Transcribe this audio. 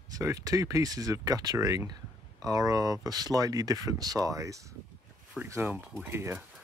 So if two pieces of guttering are of a slightly different size, for example here,